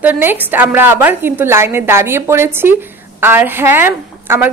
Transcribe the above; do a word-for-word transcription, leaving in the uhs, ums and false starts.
তো নেক্সট আমরা আবার কিন্তু লাইনে দাঁড়িয়ে পড়েছি। আর হ্যাঁ, আমার।